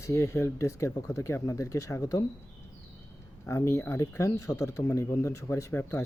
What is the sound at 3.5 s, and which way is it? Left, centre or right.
Speech, left.